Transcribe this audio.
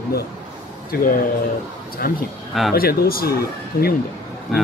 的这个产品，而且都是通用的。